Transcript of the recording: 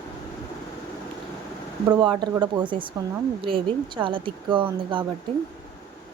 ఇప్పుడు వాటర్ కూడా పోసేసుకుందాం. గ్రేవీ చాలా థిక్గా ఉంది కాబట్టి.